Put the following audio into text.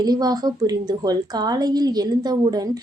தெளிவாக புரிந்து கொள். காலையில் எழுந்தவுடன்.